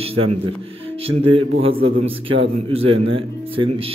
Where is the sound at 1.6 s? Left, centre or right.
Right.